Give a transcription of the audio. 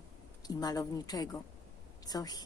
i malowniczego. Coś.